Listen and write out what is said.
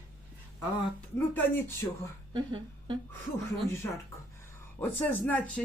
А, ну та нічого. Фух, ой, жарко. Оце значить.